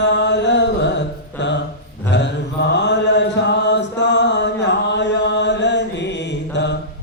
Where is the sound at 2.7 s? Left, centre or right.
Left.